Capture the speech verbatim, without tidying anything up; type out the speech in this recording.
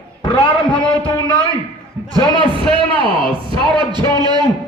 ప్రారంభమవుతూ ఉన్నాయి. జనసేన సారథ్యంలో.